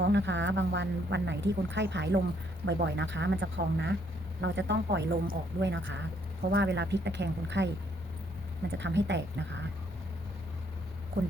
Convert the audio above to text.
องนะคะ บางวันวันไหนที่คนไข้ผายลมบ่อยๆนะคะ มันจะพองนะ เราจะต้องปล่อยลมออกด้วยนะคะ เพราะว่าเวลาพลิกตะแคงคนไข้ มันจะทำให้แตกนะคะ คน